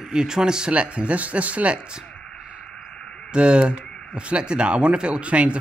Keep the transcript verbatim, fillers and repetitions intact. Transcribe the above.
You're trying to select things. Let's, let's select the, I've selected that. I wonder if it will change the